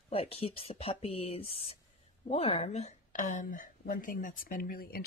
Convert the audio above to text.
What keeps the puppies warm? One thing that's been really